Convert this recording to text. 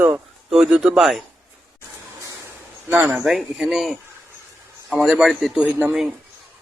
তো তৌহিদ তো ভাই। না না ভাই, এখানে আমাদের বাড়িতে তৌহিদ নামে।